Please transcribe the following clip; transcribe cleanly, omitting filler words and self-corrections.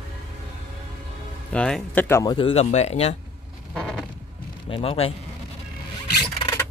Đấy, tất cả mọi thứ gầm bệ nhá. Máy móc đây.